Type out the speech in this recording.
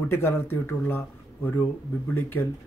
കൂട്ടിക്കലർത്തിയിട്ടുള്ള ഒരു ബിബ്ലിക്കൽ.